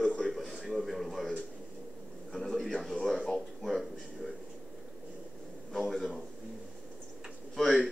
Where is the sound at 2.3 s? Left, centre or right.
Centre.